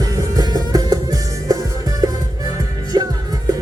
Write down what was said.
เชื่อ